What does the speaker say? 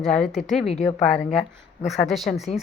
அழுத்திட்டு வீடியோ பாருங்கள். உங்கள் சஜஷன்ஸையும்.